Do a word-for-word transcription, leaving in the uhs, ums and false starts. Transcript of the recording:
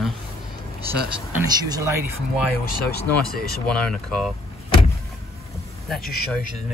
So that's, and she was a lady from Wales, so it's nice that it's a one-owner car. That just shows you the